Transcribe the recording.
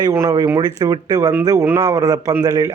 உணவை முடித்துவிட்டு வந்து உண்ணாவிரத பந்தலில்.